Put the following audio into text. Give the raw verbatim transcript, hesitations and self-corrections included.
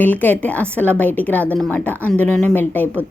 Milk అయితే అస్సలు బయటికి రాదనమాట, అందులోనే మెల్ట్ అయిపోతుంది.